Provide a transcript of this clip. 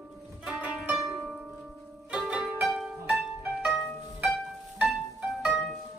(no speech)